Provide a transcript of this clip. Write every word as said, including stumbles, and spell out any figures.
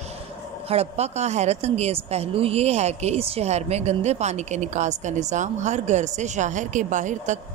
हड़प्पा का हैरत अंगेज़ पहलू ये है कि इस शहर में गंदे पानी के निकास का निज़ाम हर घर से शहर के बाहर तक।